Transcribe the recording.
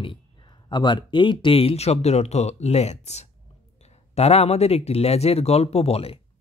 আবার এই টেইল শব্দের অর্থ লেজ। তারা আমাদের একটি লেজের গল্প বলে।